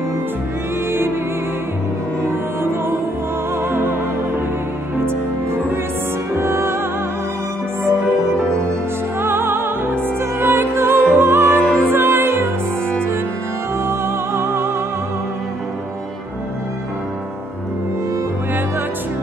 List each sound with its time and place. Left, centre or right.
6.3 s music: right
9.2 s music: right
11.6 s music: centre
11.9 s music: right
13.8 s music: right